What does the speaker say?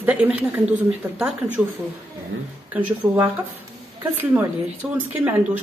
دائما حنا كندوزو من حدا الدار كنشوفوه واقف، كنسلموا عليه، حتى هو مسكين ما عندوش.